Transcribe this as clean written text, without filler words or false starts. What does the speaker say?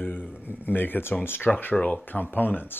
make its own structural components.